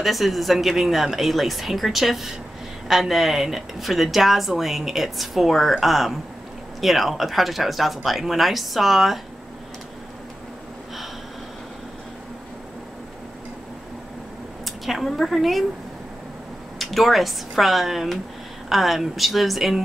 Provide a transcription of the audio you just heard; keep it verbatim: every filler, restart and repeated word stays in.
This is, is I'm giving them a lace handkerchief, and then for the dazzling, it's for, um, you know, a project I was dazzled by. And when I saw, I can't remember her name, Doris from, um, she lives in